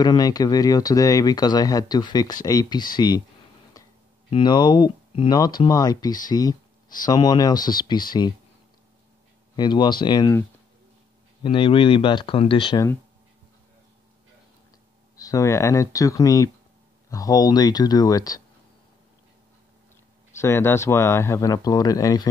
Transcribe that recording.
Couldn't make a video today because I had to fix a PC. No, not my PC, someone else's PC. It was in a really bad condition. So yeah, and it took me a whole day to do it. So yeah, that's why I haven't uploaded anything.